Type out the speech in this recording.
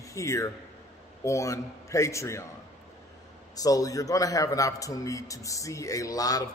Here on Patreon. So you're going to have an opportunity to see a lot of